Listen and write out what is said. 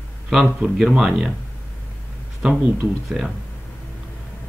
Франкфурт, Германия. Стамбул, Турция.